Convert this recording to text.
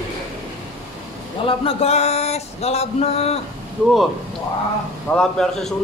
Lalapna guys, lalapna. Tuh. Wah. Lalap versi.